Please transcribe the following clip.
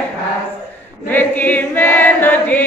Hearts, making melody.